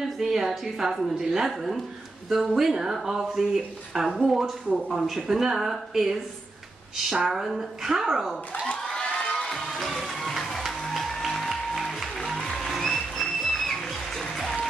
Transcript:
Of the year 2011, the winner of the award for Entrepreneur is Sharon Carroll.